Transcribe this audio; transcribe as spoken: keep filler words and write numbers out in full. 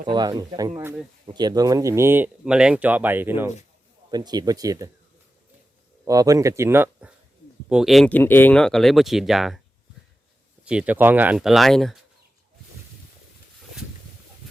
เพราะว่านี่ จักหน่อยเลย สังเกตเบิ่งมันสิมีแมลงเจาะใบพี่น้องเพิ่นฉีดบ่ฉีดอะ เพราะว่าเพิ่นก็กินเนาะ ปลูกเองกินเองเนาะก็เลยบ่ฉีดยา ฉีดเจ้าของก็อันตรายนะ